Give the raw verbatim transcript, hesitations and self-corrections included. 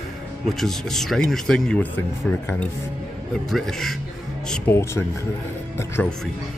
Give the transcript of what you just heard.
Which is a strange thing you would think for a kind of a British sporting uh, a trophy.